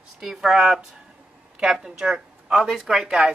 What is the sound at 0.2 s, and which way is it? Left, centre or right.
Speech, centre.